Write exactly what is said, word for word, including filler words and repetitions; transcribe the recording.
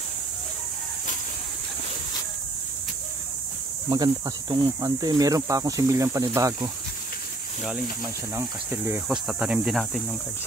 Maganda kasi itong ano eh, meron pa akong similyang panibago. Galing naman siya ng Castillejos. Tatanim din natin yung guys.